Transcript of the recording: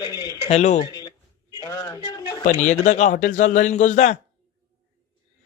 Hello, पण एकदा का हॉटेल चालू झाली ना गोजदा.